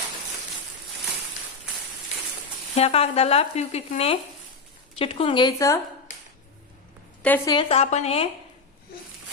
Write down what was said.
ह्या कागदाला फेविक्विकने चिटकून घ्यायचं. तसेच आपण हे.